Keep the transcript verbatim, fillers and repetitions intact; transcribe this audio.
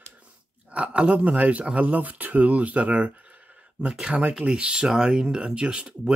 I, I love my knives, and I love tools that are mechanically sound and just well.